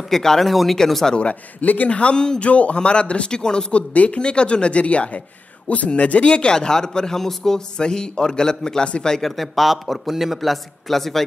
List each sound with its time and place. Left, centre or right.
0.1 s a man's voice: centre
1.3 s a man's voice: left
1.9 s a man's voice: left
2.4 s a man's voice: left
3.9 s a man's voice: left
4.2 s a man's voice: left
9.1 s a man's voice: centre